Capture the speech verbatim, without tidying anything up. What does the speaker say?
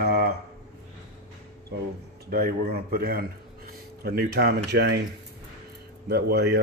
Uh, so today we're gonna put in a new timing chain. That way.